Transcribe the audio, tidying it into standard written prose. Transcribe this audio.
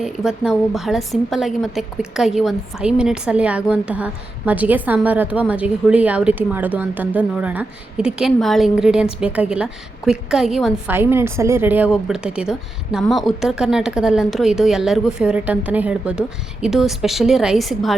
ಇವತ್ತು ನಾವು ಬಹಳ ಸಿಂಪಲಾಗಿ ಮತ್ತು ಕ್ವಿಕ್ಕಾಗಿ ಒಂದು 5 ಮಿನಿಟ್ಸಲ್ಲಿ ಆಗುವಂತಹ ಮಜ್ಜಿಗೆ ಸಾಂಬಾರು ಅಥವಾ ಮಜ್ಜಿಗೆ ಹುಳಿ ಯಾವ ರೀತಿ ಮಾಡೋದು ಅಂತಂದು ನೋಡೋಣ. ಇದಕ್ಕೇನು ಭಾಳ ಇಂಗ್ರೀಡಿಯೆಂಟ್ಸ್ ಬೇಕಾಗಿಲ್ಲ, ಕ್ವಿಕ್ಕಾಗಿ ಒಂದು 5 ಮಿನಿಟ್ಸಲ್ಲಿ ರೆಡಿಯಾಗಿ ಹೋಗ್ಬಿಡ್ತೈತಿ ಇದು. ನಮ್ಮ ಉತ್ತರ ಕರ್ನಾಟಕದಲ್ಲಂತೂ ಇದು ಎಲ್ಲರಿಗೂ ಫೇವ್ರೇಟ್ ಅಂತಲೇ ಹೇಳ್ಬೋದು. ಇದು ಸ್ಪೆಷಲಿ ರೈಸಿಗೆ ಭಾಳ.